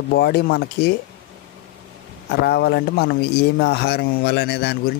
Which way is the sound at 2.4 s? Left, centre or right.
Left.